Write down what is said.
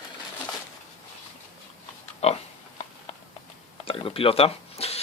O. Tak, do pilota.